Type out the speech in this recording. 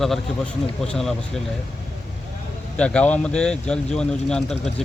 तारखेपासून उपोषणाला बसलेले आहे. त्या गावामध्ये जलजीवन योजनेअंतर्गत जे